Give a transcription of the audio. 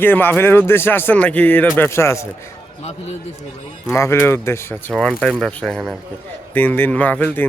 কি মাহফিলের উদ্দেশ্যে আসছেন নাকি এটার ব্যবসা আছে? মাহফিলের উদ্দেশ্যে ভাই। মাহফিলের উদ্দেশ্যে, আচ্ছা, ওয়ান টাইম ব্যবসা এখানে আর কি। 3 দিন মাহফিল, 3।